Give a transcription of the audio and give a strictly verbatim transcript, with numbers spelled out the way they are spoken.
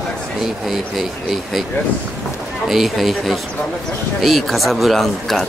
はいはいはいはいはい。はいはいはい。はい、カサブランカ。